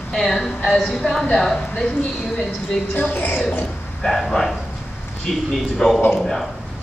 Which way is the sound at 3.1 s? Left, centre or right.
Left.